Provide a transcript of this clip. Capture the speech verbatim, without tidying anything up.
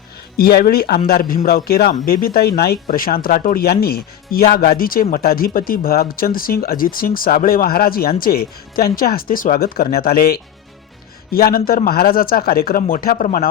यावेळी आमदार भीमराव केराम, बेबीताई नाईक, प्रशांत राठोड यांनी या गादीचे मठाधिपती भागचंद सिंग अजित सिंग साबळे महाराज यांचे त्यांच्या हस्ते स्वागत करण्यात आले. यानंतर महाराजाचा कार्यक्रम मोठ्या प्रमाणावर.